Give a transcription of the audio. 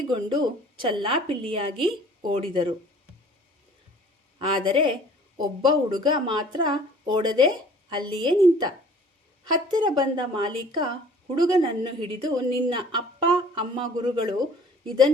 ಗೊಂಡು ಚಲ್ಲಾಪಿಲ್ಲಿಯಾಗಿ ಓಡಿದರು. ಆದರೆ ಒಬ್ಬ ಹುಡುಗ ಮಾತ್ರ ಓಡದೆ ಅಲ್ಲಿಯೇ ನಿಂತ. ಹತ್ತಿರ ಬಂದ ಮಾಲೀಕ ಹುಡುಗನನ್ನು ಹಿಡಿದು, ನಿನ್ನ ಅಪ್ಪ ಅಮ್ಮ ಗುರುಗಳು ಇದನ್ನು.